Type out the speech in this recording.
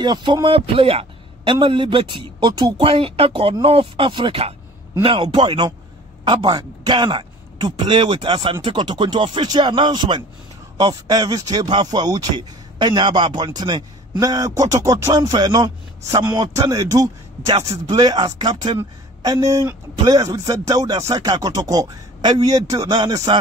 Yɛ former player ɛma Liberty, otu kwan ɛkɔ North Africa. Now boy no aba Ghana to play with Asante Kotoko. Nti official announcement of Elvis Kyei Baffour Awuche ɛnya aba abɔntene. Na Kotoko transfer no, Samuel Tenedu, Justice Blay as captain, ɛne players bi sɛ Dauda Saka, Kotoko awie deal naa ne sa.